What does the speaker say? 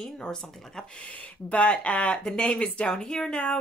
or something like that. But the name is down here now.